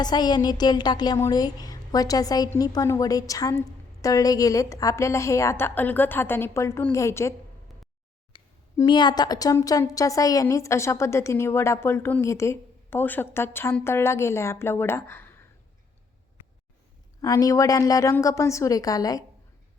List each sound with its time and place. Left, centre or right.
0.0 s a woman's voice: centre
17.2 s a woman's voice: centre